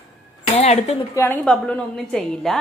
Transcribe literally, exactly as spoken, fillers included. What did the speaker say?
ഞാൻ അടുത്ത് നിൽക്കുകയാണെങ്കിൽ ബബ്ലുവിനൊന്നും ചെയ്യില്ല.